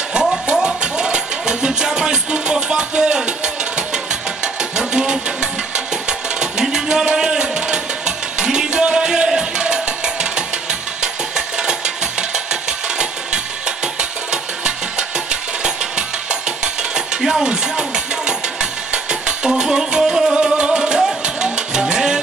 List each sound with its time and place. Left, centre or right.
0.1 s music: centre
4.7 s a sound: centre
6.0 s music: centre
16.3 s a sound: centre
17.2 s music: centre
20.5 s music: centre